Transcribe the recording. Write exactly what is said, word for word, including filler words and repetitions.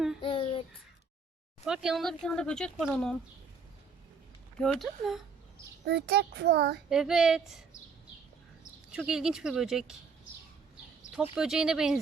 Evet. Bak yanında bir tane de böcek var onun. Gördün mü? Böcek var. Evet. Çok ilginç bir böcek. Top böceğine benziyor.